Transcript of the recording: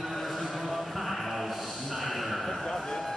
Kyle Snyder.